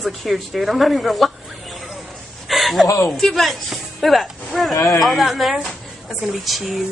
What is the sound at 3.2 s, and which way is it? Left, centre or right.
A woman's voice, centre.